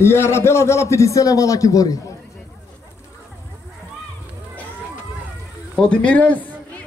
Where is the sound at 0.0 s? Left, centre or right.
Left.